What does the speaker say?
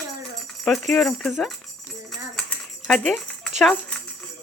Bakıyorum kızım. Hadi çal.